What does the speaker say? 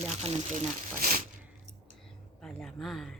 Ako ng tinapay. Palaman.